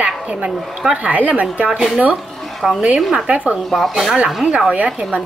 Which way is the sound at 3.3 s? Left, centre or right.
Right.